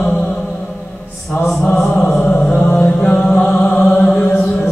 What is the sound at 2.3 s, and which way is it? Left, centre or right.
Chant, centre.